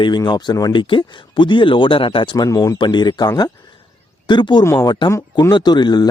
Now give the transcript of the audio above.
Driving option வண்டிக்கு புதிய loader attachment mount பண்ணியிருக்காங்க. திருப்பூர் மாவட்டம் குன்னத்தூரில் உள்ள